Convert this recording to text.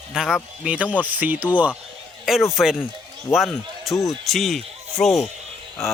นะครับ มีทั้งหมด 4 ตัว Elephant 1 2 3 4.